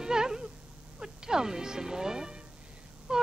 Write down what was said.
Them, but tell me some more.